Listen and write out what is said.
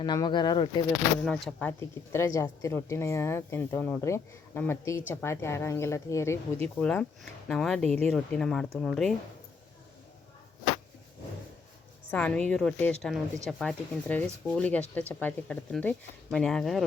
ನಮಗಾರ ರೊಟ್ಟಿ ಬೇಕು ನೋಡ್ರಿ. ನಾವು ಚಪಾತಿಗಿಂತ ಜಾಸ್ತಿ ರೊಟ್ಟಿನೇ ತಿಂತೇವೆ ನೋಡ್ರಿ. ನಮ್ಮ ಅತ್ತಿಗೆ ಚಪಾತಿ ಆಗಂಗಿಲ್ಲ ಅಂತ ಹೇಳಿ ಗೋಧಿ ಕೂಳ ನಾವು ಡೈಲಿ ರೊಟ್ಟಿನ ಮಾಡ್ತೇವೆ ನೋಡ್ರಿ. ಸಾನ್ವಿಗೆ ರೊಟ್ಟಿ ಇಷ್ಟ ನೋಡ್ರಿ ಚಪಾತಿಗಿಂತ ರೀ. ಸ್ಕೂಲಿಗೆ ಅಷ್ಟೇ ಚಪಾತಿ ಕಟ್ತೀನಿ ರೀ, ಮನ್ಯಾಗ.